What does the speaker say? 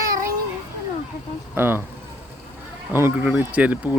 ആ, നമുക്കിട്ട് ചെരുപ്പ്.